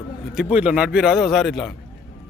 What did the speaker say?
తిప్పు ఇట్లా నడిపి రాదు ఒకసారి ఇట్లా.